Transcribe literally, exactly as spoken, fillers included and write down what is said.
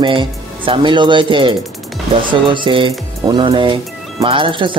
में शामिल हो गए थे। दर्शकों से उन्होंने महाराष्ट्र।